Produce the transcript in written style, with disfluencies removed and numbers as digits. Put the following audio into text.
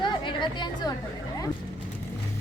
75 തൊട്ട്.